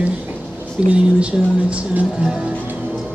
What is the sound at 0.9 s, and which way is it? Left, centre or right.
Speech, right.